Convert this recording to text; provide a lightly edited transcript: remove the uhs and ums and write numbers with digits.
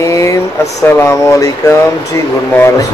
अस्सलामुअलैकुम जी, good morning.